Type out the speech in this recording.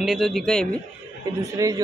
तो दिखा है अभी ये दूसरे जो।